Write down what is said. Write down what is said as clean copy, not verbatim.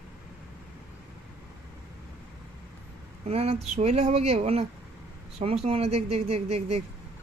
ନା ନା, ତୁ ଶୋଇଲେ ହବ କି ଆଉ? ଅନା ସମସ୍ତଙ୍କୁ, ଅନା, ଦେଖ ଦେଖ ଦେଖ ଦେଖ ଦେଖ।